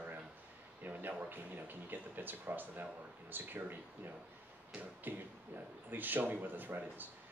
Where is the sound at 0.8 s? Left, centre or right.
Right.